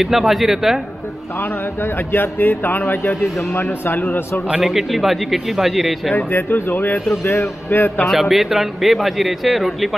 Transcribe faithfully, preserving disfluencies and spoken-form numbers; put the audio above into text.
कितना भाजी रहता है? ત્રણ અગિયાર થી ત્રણ વાગ્યાથી જમવાનું ચાલુ રસોડું. અને કેટલી ભાજી કેટલી ભાજી રહે છે એમાં? જેટલું જોવે એટલું બે બે. અચ્છા, બે ત્રણ બે ભાજી રહે છે, રોટલી પણ.